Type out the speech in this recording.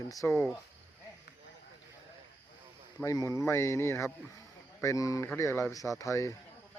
เป็นโซ่ ไม่หมุนไม่นี่นะครับ เป็นเขาเรียกอะไรภาษาไทย